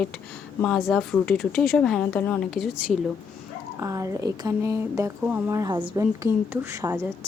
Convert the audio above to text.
মাজা, ফ্রুটি টুটি এসব হেন তেন অনেক কিছু ছিল। আর এখানে দেখো আমার হাজব্যান্ড কিন্তু সাজাচ্ছে।